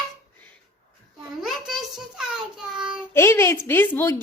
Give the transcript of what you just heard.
Evet, biz bu.